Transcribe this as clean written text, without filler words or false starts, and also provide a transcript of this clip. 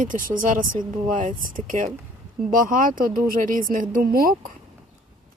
Що зараз відбувається таке багато дуже різних думок.